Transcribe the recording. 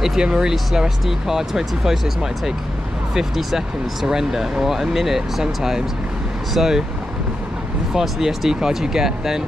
If you have a really slow SD card, 20 photos might take 50 seconds to render, or a minute sometimes. So the faster the SD card you get, then